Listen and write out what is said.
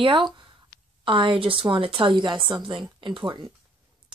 I just want to tell you guys something important.